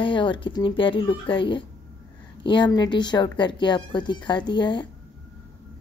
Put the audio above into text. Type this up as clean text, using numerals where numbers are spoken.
है और कितनी प्यारी लुक आई है। ये हमने डिश आउट करके आपको दिखा दिया है।